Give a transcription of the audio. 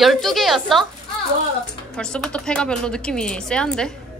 12개였어? 벌써부터 폐가 별로 느낌이 쎄한데?